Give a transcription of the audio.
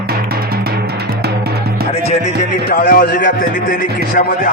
आणि ज्यांनी ज्यांनी टाळ्या वाजवल्या त्यांनी त्यांनी खिशामध्ये.